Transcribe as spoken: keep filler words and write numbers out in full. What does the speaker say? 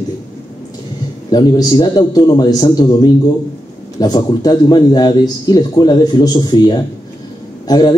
La Universidad Autónoma de Santo Domingo, la Facultad de Humanidades y la Escuela de Filosofía agradecen.